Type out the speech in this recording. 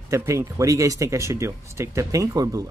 To pink. What do you guys think I should do? Stick to pink or blue?